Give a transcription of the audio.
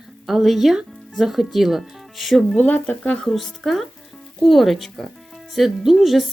Але я захотіла, щоб була така хрустка корочка. Це дуже